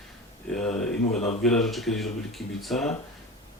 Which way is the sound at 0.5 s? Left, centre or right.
Centre.